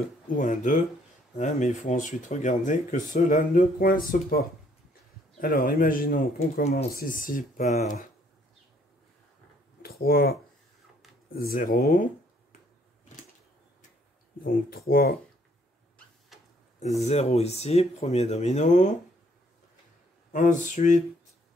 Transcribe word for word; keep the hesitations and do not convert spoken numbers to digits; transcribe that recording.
Ou un deux, hein, mais il faut ensuite regarder que cela ne coince pas. Alors, imaginons qu'on commence ici par trois, zéro. Donc trois, zéro ici, premier domino. Ensuite,